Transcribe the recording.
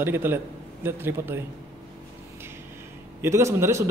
Tadi kita lihat tripod tadi. Itu kan sebenarnya sudah.